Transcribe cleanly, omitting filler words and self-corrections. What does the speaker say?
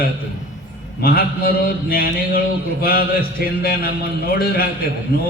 ಆಗ್ತದೆ. ಮಹಾತ್ಮರು ಜ್ಞಾನಿಗಳು ಕೃಪಾದೃಷ್ಟಿಯಿಂದ ನಮ್ಮನ್ನು ನೋಡಿದ್ರೆ ಆಗ್ತೈತೆ.